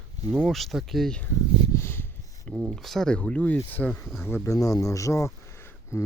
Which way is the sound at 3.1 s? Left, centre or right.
Centre.